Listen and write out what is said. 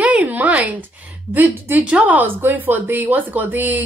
Bear in mind, the job I was going for, the what's it called, the